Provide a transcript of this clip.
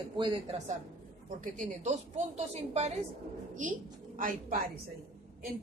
Puede trazar, porque tiene dos puntos impares y hay pares ahí.